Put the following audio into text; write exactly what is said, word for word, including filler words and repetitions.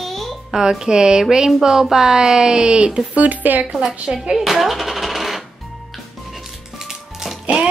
Okay, Rainbow Bite, the Food Fair collection. Here you go.